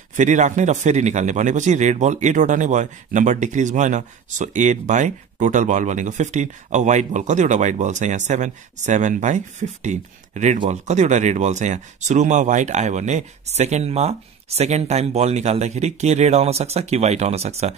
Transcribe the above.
फेरि राख्ने र फेरि निकाल्ने भनेपछि रेड बल 8वटा नै भयो, नम्बर डिक्रिज भएन। So 8 by total बल भनेको 15। अब व्हाइट बल कतिवटा व्हाइट बल छ यहाँ? 7, 7 by 15। Red बल कतिवटा रेड बल छ यहाँ? सुरुमा व्हाइट आयो भने सेकेन्ड टाइम बल निकाल्दाखेरि के रेड आउन सक्छ कि व्हाइट आउन सक्छ?